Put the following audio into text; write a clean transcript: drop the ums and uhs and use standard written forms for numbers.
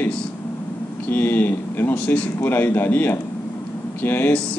Que eu não sei se por aí daria, que é esse.